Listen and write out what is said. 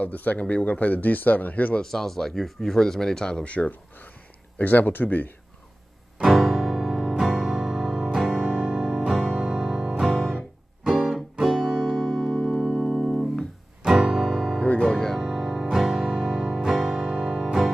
Of the second beat, we're going to play the D7. And here's what it sounds like. You've heard this many times, I'm sure. Example 2B. Here we go again.